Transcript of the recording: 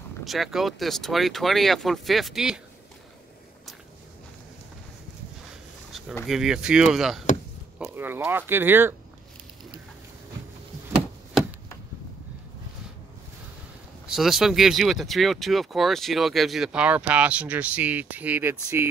Check out this 2020 F-150. Just gonna give you a few of the, oh, we're gonna lock it here. So this one gives you, with the 302, of course, you know, it gives you the power passenger seat, heated seat.